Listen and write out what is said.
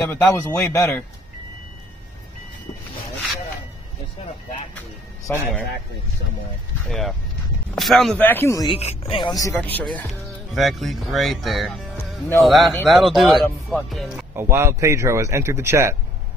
Yeah, but that was way better. Yeah, it's got a vac leak. Somewhere. Vac leak somewhere. Yeah. I found the vacuum leak. Hang on, let's see if I can show you. Vac leak right there. No, so that'll do it. Fucking... A wild Pedro has entered the chat.